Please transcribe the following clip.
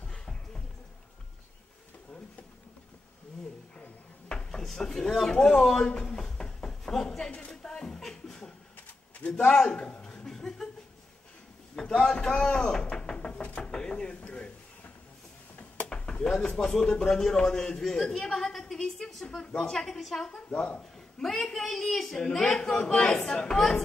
Леопольд! Дядя Віталій. Виталька! Виталька! Та він не відкриє. Я не спасу ты бронированные двери. Тут є багато активістів, щоб Да. кричати кричалку. Да. Михайлішин, не ховайся,.